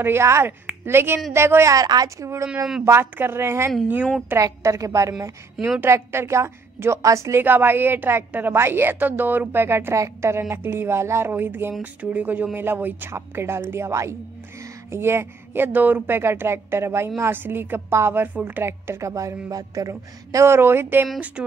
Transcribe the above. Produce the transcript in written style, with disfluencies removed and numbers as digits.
और यार लेकिन देखो यार, आज की वीडियो में हम बात कर रहे हैं न्यू ट्रैक्टर के बारे में। न्यू ट्रैक्टर क्या, जो असली का भाई ये ट्रैक्टर है भाई, ये तो 2 रुपए का ट्रैक्टर है नकली वाला। रोहित गेमिंग स्टूडियो को जो मिला वही छाप के डाल दिया भाई। ये 2 रुपए का ट्रैक्टर है भाई। मैं असली का पावरफुल ट्रैक्टर के बारे में बात कर रहा हूँ। देखो रोहित गेमिंग स्टूडियो।